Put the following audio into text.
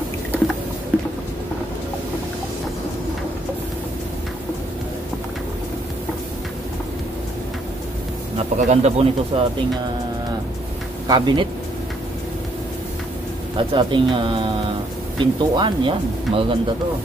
Napakaganda po nito sa ating cabinet at sa ating pintuan. Yan, maganda to.